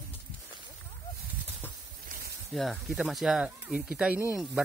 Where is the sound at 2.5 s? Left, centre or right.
Centre.